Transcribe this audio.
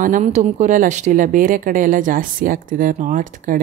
ನಮ್ಮ ತುಮಕೂರಲ್ಲಿ ಅಷ್ಟಿಲ್ಲ, ಬೇರೆ ಕಡೆ ಎಲ್ಲ ಜಾಸ್ತಿ ಆಗ್ತಿದೆ, ನಾರ್ತ್ ಕಡೆ.